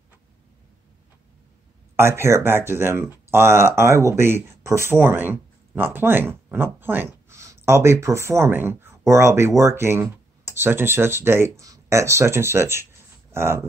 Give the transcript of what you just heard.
I parrot back to them, I will be performing, not playing. I'm not playing. I'll be performing, or I'll be working such and such date at such and such